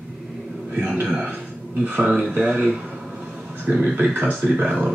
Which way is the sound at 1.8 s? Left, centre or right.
Right.